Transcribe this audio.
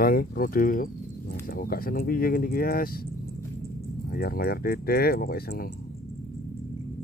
Ro dhewe yo. Masa kok gak seneng piye ngene iki, guys. Bayar-bayar titik pokoknya seneng.